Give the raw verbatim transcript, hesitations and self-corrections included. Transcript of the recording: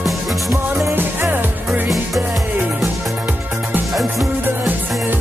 Each morning, every day, and through the tears.